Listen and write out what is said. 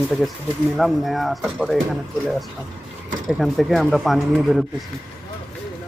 থেকে স্লিপ নিলাম, নেওয়া আসার পরে এখানে চলে আসলাম। এখান থেকে আমরা পানি নিয়ে বেরোতেছি।